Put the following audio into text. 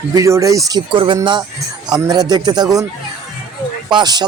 ভিডিওটা স্কিপ করবেন না, আপনারা দেখতে থাকুন। পাঁচশালা।